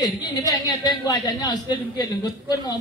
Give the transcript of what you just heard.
Kinibeng'et en kiwanja Nyayo Stadium kele ngot ko.